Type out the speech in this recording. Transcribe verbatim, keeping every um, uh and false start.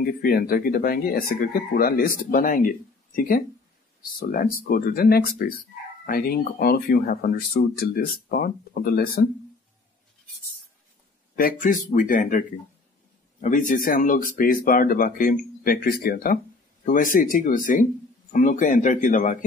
फिर एंटर की दबाएंगे, ऐसे करके पूरा लिस्ट बनाएंगे, ठीक है। So let's go to the next page. I think all of you have understood till this part of the lesson. Backtrace with the enter key. अभी जैसे हम लोग स्पेस बार दबा के बैकट्रेस किया था, तो वैसे ठीक वैसे ही हम लोग को एंटर की दबा के।